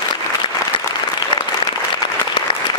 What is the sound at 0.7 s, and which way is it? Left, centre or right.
Applause, left.